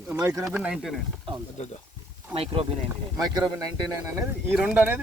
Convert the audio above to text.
మైక్రోబిన్ 99. అవును, మైక్రోబి 99. మైక్రోబిన్ 99 అనేది ఈ రెండు అనేది.